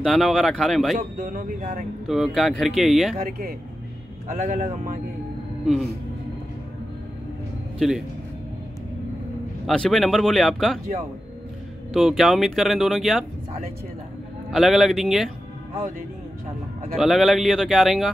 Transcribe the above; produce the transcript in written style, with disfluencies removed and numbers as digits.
दाना वगैरह खा रहे हैं भाई? सब दोनों भी खा रहे हैं। तो क्या घर के ही है? घर के, अलग अलग अम्मा के। चलिए आसिफ भाई नंबर बोले आपका। जी आओ। तो क्या उम्मीद कर रहे हैं दोनों की आप? 6,500। अलग अलग देंगे? हाँ दे देंगे इंशाल्लाह। तो अलग अलग लिए तो क्या रहेगा?